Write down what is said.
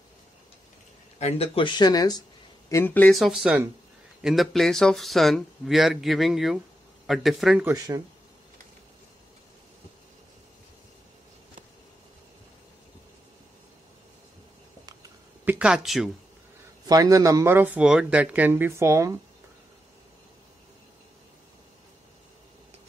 And the question is, in place of sun, in the place of sun, we are giving you a different question. Pikachu. Find the number of words that can be formed.